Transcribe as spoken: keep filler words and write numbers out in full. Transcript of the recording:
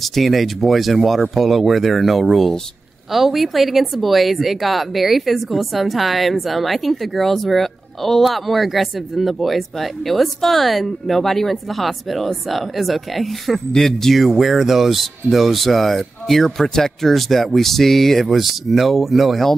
Teenage boys in water polo where there are no rules? Oh, we played against the boys. It got very physical sometimes. Um, I think the girls were a lot more aggressive than the boys, but it was fun. Nobody went to the hospital, so it was okay. Did you wear those those uh, ear protectors that we see? It was no no helmet.